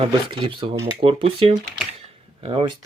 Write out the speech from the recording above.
На безкліпсовому корпусі. Ось.